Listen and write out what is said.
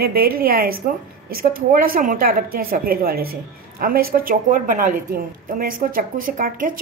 मैंने बेल लिया है इसको। इसको थोड़ा सा मोटा रखते हैं सफ़ेद वाले से। अब मैं इसको चौकोर बना लेती हूँ। तो मैं इसको चाकू से काट के।